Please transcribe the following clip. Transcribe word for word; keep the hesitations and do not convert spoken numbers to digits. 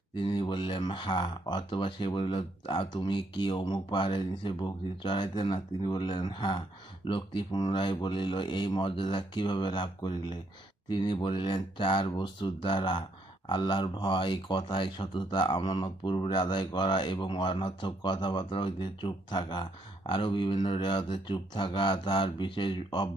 তিনি বললেন, হ্যাঁ। অথবা সে বলিল, তুমি কি অমুক পাহাড়ের নিচে বকরি চড়াইতে না? তিনি বললেন, হ্যাঁ। লোকটি পুনরায় বলিল, এই মর্যাদা কিভাবে লাভ করিলে? তিনি বলিলেন, চার বস্তুর দ্বারা: আল্লাহর ভয়, কথায় সততা, আমানত পুরোপুরি আদায় করা এবং অনর্থক কথাবার্তা হইতে চুপ থাকা। আরও বিভিন্ন রেওয়াতে চুপ থাকা তার বিশেষ।